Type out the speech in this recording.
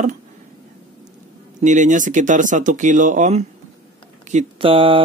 Nilainya sekitar 1 kilo ohm. Kita